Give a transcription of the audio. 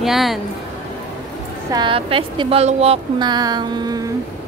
Yan. Sa festival walk ng